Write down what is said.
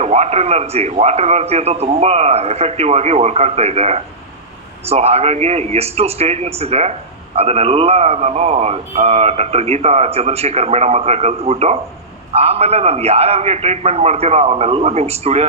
Water energy ಅಂತೂ ತುಂಬಾ effective ಆಗಿ ವರ್ಕ್ ಆಗ್ತಾ ಇದೆ. ಸೊ ಹಾಗಾಗಿ ಎಷ್ಟು ಸ್ಟೇಜಸ್ ಇದೆ, ಅದನ್ನೆಲ್ಲ ನಾನು ಡಾಕ್ಟರ್ ಗೀತಾ ಚಂದ್ರಶೇಖರ್ ಮೇಡಮ್ ಹತ್ರ ಕಲ್ತ್ಬಿಟ್ಟು, ಆಮೇಲೆ ನಾನು ಯಾರ್ಯಾರಿಗೆ ಟ್ರೀಟ್ಮೆಂಟ್ ಮಾಡ್ತೀನೋ ಅವನ್ನೆಲ್ಲ ನಿಮ್ ಸ್ಟುಡಿಯೋ.